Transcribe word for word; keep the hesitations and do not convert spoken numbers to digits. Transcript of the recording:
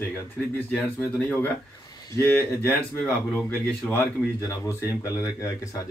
Three piece gents में तो नहीं होगा, ये जेंट्स में भी आप लोगों के लिए शलवार कमीज जनाब वो सेम कलर के साथ।